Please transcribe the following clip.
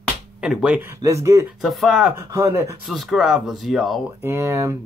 Anyway, let's get to 500 subscribers, y'all. And